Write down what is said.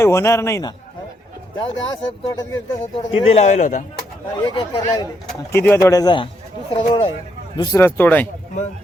होणार नाही ना. जाऊ दे, असं तोट्यात गेलं तसं तोट्यात. किती लावेल होता? 1 एकर लागले. किती वेळा तोड्याचा? दुसरा तोडा आहे. दुसराच तोडा आहे. मग.